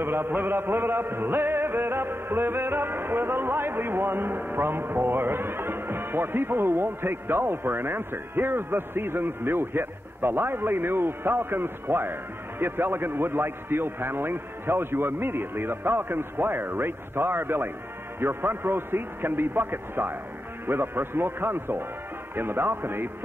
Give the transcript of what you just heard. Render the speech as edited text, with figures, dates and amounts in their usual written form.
Live it up, live it up, live it up, live it up, live it up with a lively one from Ford. For people who won't take dull for an answer, here's the season's new hit, the lively new Falcon Squire. Its elegant wood-like steel paneling tells you immediately the Falcon Squire rates star billing. Your front row seats can be bucket style with a personal console. In the balcony,